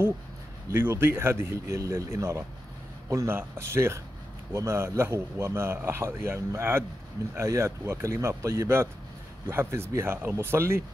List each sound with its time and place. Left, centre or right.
0.7 s a man's voice: right